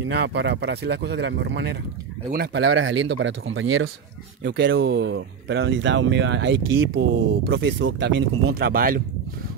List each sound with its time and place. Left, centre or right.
0.0 s speech: right